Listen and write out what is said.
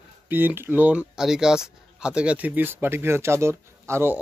Print, loan, আরিকাস, হাতে গায়ে three piece, batik চাদর, আরও।